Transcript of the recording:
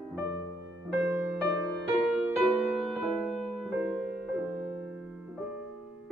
(no speech)